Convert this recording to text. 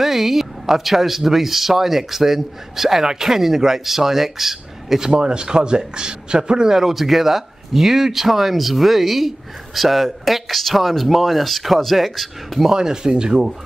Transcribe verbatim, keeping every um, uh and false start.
V, I've chosen to be sine x then, and I can integrate sine x, it's minus cos x. So putting that all together, u times v, so x times minus cos x, minus the integral.